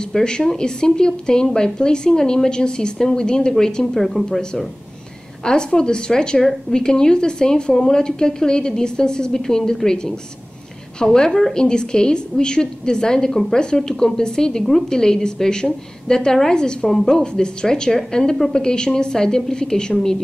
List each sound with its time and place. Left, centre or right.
0.1 s speech: centre
5.4 s a woman's voice: centre
11.1 s a woman's voice: centre